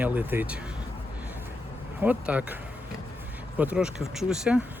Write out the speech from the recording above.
Летить. От так. Потрошки вчуся.